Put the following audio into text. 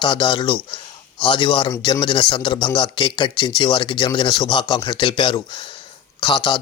ఖాతాదారులు ఆదివారం జన్మదిన సందర్భంగా కేక్ కట్ చేసి వారికి జన్మదిన శుభాకాంక్షలు తెలిపారు. ఖాతా.